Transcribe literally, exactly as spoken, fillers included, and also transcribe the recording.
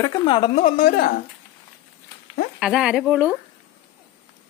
ഇവരൊക്കെ നടന്നു വന്നവരാ. അതാരെ പോളൂ?